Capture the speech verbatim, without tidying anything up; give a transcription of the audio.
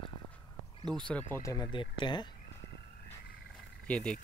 दूसरे पौधे में देखते हैं, ये देखिए।